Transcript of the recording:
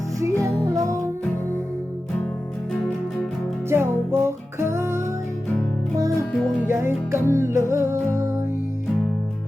เสียงลม เจ้าบ่เคย มาห่วงใยกันเลย